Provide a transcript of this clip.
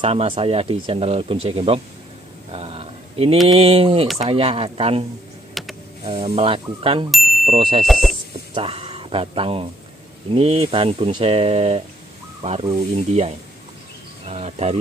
Sama saya di channel Bonsai Gembong. Ini saya akan melakukan proses pecah batang. Ini bahan bonsai waru India. Dari